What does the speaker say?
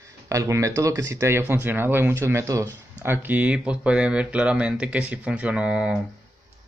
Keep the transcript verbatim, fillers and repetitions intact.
Algún método que sí te haya funcionado. Hay muchos métodos. Aquí pues pueden ver claramente que sí funcionó.